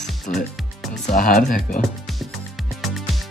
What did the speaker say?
To je docela hard jako.